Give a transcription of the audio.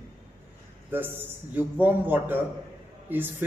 The lukewarm water is filled.